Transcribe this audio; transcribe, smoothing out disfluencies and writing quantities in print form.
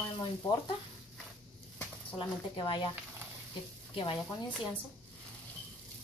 No importa, solamente que vaya con incienso.